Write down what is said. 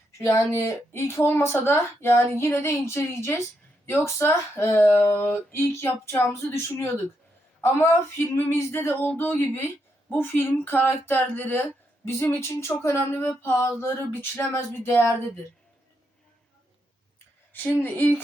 Yani ilk olmasa da yani yine de inceleyeceğiz. Yoksa ilk yapacağımızı düşünüyorduk. Ama filmimizde de olduğu gibi bu film karakterleri bizim için çok önemli ve pahaları biçilemez bir değerdedir. Şimdi ilk